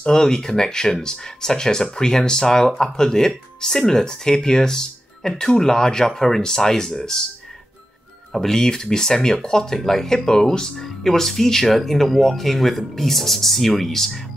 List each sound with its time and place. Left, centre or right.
0.0 s speech: centre
8.3 s speech: centre